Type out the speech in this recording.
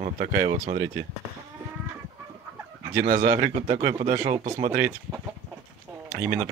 Вот такая вот, смотрите. Динозаврик вот такой подошел посмотреть. Именно.